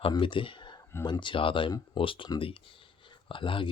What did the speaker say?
అమ్మితే మంచి ఆదాయం వస్తుంది. అలాగే.